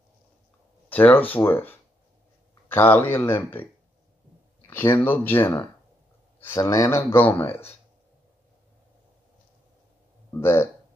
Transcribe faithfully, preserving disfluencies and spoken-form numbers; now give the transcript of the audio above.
Taylor Swift, Kylie Olympic, Kendall Jenner, Selena Gomez. That.